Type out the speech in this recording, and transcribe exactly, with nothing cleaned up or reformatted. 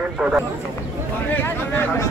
תודה.